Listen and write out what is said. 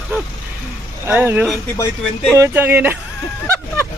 Ayun, oh. 20 by 20. Putang ina.